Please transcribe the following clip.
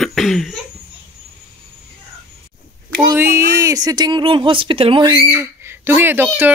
Ui, sitting room hospital maw hei hi. Tunge doctor?